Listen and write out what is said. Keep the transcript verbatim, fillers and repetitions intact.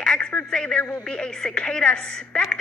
Experts say there will be a cicada spectacle.